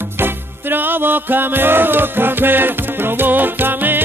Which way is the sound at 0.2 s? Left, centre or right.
Right.